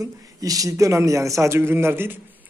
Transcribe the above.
İşçilik de önemli yani, sadece ürünler değil.